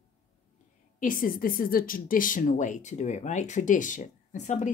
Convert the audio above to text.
This is the traditional way to do it, right? Tradition. And somebody